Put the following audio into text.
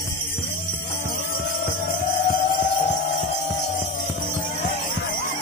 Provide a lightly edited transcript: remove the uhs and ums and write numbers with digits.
(no speech)